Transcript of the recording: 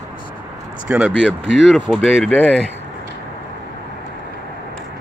It's gonna be a beautiful day today.